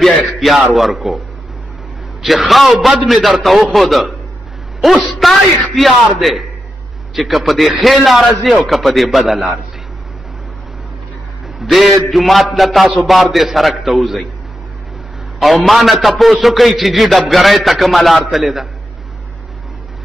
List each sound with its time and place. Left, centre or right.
0.0 s a man's voice: centre
2.2 s a man's voice: centre
11.6 s a man's voice: centre
15.3 s a man's voice: centre